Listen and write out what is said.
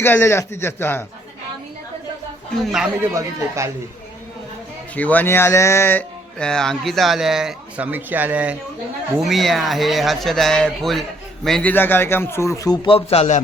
काढले जास्तीत जास्त. हा, आम्ही ते बघितले काढले. शिवानी आले, अंकिता आले, समीक्षा आले, भूमी आहे, हर्षद आहे. फुल मेहंदीचा कार्यक्रम सुपर्ब चालला.